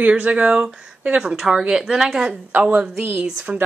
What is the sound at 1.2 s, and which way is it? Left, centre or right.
Speech, centre.